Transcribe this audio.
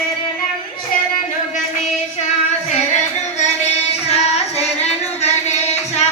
శరణం శరణు గణేశ. శరణు గణేశ, శరణు గణేశ.